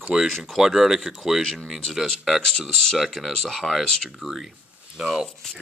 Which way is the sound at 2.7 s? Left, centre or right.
Centre.